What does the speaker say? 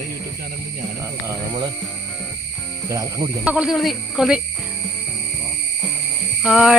നമ്മള് അങ്ങോട്ട്. കൊളുത്തി കൊളുത്തി കൊളുത്തി. ആ.